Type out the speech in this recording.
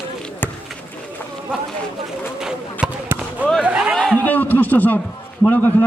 निकै उत्कृष्ट सर्ट मडौका खेलाडी।